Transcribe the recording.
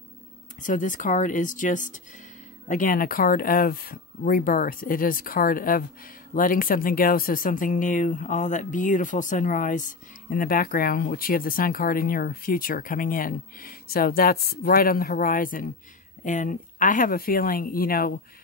So this card is just, again, a card of rebirth. It is a card of letting something go, so something new, all that beautiful sunrise in the background, which you have the sun card in your future coming in. So that's right on the horizon. And I have a feeling, you know,